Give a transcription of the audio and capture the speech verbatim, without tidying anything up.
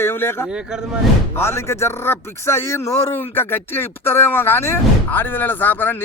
ఏం లేక. ఎక్కడిది మరి? వాళ్ళు ఇంకా జర్ర ఫిక్స్ అయ్యి నోరు ఇంకా గట్టిగా ఇప్పుతారేమో కానీ ఆడపిల్లల సాపన.